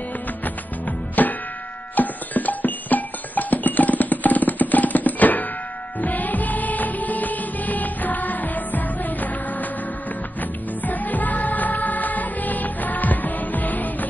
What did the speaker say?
मैंने ही देखा है सपना, सपना देखा है मैंने।